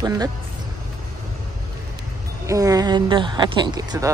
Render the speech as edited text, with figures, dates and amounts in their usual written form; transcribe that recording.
Winlets. And I can't get to the